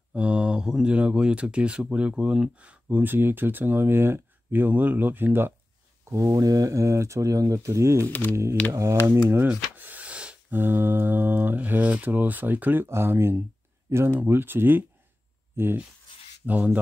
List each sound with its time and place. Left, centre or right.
0.1 s speech: centre
6.0 s speech: right
8.1 s speech: left
9.5 s a sound: right
10.5 s speech: right